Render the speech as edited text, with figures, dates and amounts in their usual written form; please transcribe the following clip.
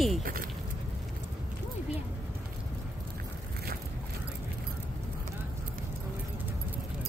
Muy bien.